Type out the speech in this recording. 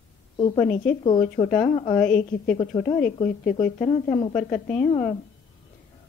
ऊपर नीचे इसको छोटा और एक हिस्से को छोटा और एक हिस्से को इस तरह से हम ऊपर करते हैं और।